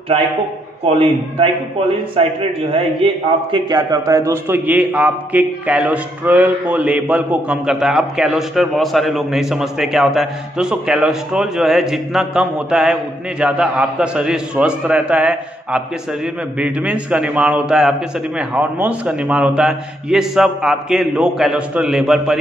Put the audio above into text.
ट्राइकोकोलिन citrate जो है ये आपके क्या करता है दोस्तों, ये आपके कोलेस्ट्रॉल को लेवल को कम करता है। अब कोलेस्ट्रॉल बहुत सारे लोग नहीं समझते क्या होता है दोस्तों। कोलेस्ट्रॉल जो है जितना कम होता है उतने ज़्यादा आपका शरीर स्वस्थ रहता है, आपके शरीर में विटामिन्स का निर्माण होता है, आपके शरीर में हार्मोन्स का निर्माण होता है। ये सब आपके लो कोलेस्ट्रॉल लेवल पर।